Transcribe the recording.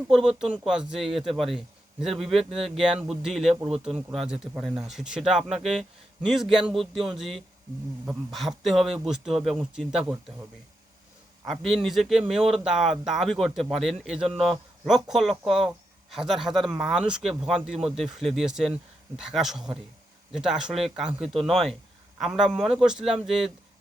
পরিবর্তন করা যেতে পারে, নিজের বিবেক, নিজের জ্ঞান বুদ্ধি এলে পরিবর্তন করা যেতে পারে না। সেটা আপনাকে নিজ জ্ঞান বুদ্ধি অনুযায়ী ভাবতে হবে, বুঝতে হবে এবং চিন্তা করতে হবে। আপনি নিজেকে মেয়র দাবি করতে পারেন, এজন্য লক্ষ লক্ষ হাজার হাজার মানুষকে ভোগান্তির মধ্যে ফেলে দিয়েছেন ঢাকা শহরে, যেটা আসলে কাঙ্ক্ষিত নয়। আমরা মনে করছিলাম যে।